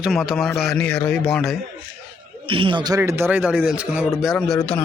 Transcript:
మొత్తం అన్ని ఎర్రవి బాగున్నాయి. ఒకసారి ఇటు ధర అయితే అడిగి తెలుసుకుందాం. ఇప్పుడు బేరం జరుగుతున్నా.